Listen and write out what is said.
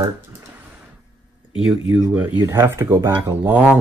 You'd have to go back a long,